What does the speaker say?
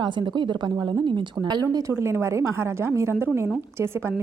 రాసేందుకు ఇద్దరు పని వాళ్ళను నియమించుకున్నాడు. కళ్ళుండి చూడలేని వారే మహారాజా, మీరందరూ నేను చేసే పనిని.